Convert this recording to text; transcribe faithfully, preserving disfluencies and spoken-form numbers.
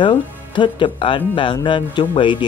Nếu thích chụp ảnh, bạn nên chuẩn bị điện.